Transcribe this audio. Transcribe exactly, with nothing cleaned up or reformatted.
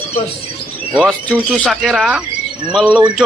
Bos. Bos Cucu Sakera meluncur.